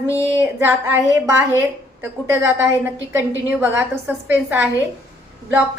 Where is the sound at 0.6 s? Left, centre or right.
Centre.